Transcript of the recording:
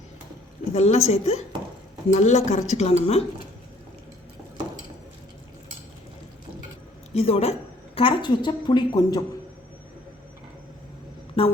இதெல்லாம் சேர்த்து நல்லா கரைச்சிக்கலாம் நம்ம. இதோட கரைச்சி வச்ச புளி கொஞ்சம், நான்.